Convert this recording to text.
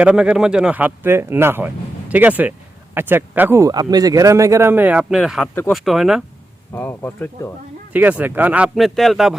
গ্রামে গ্রামে যেন হাঁটতে না হয়, ঠিক আছে? আচ্ছা কাকু, আপনি যে গ্রামে গ্রামে আপনার হাঁটতে কষ্ট হয় না? হ্যাঁ, কষ্ট তো হয়। ঠিক আছে, কারণ আপনি তেলটা।